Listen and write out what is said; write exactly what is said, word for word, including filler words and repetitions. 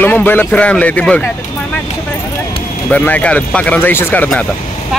मुंबईला फिरायला आणलंय ते बघ. तर तुम्हाला माझ्या बरं, नाही काढत, पाखरांचा इशेच काढत नाही आता.